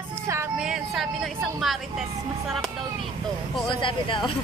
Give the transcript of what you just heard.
Sa amin, sabi ng isang Marites, masarap daw dito. Oo, sabi daw.